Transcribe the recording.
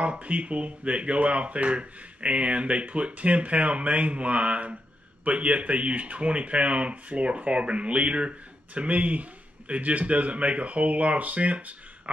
Of people that go out there and they put 10-pound main line, but yet they use 20-pound fluorocarbon leader. To me, it just doesn't make a whole lot of sense.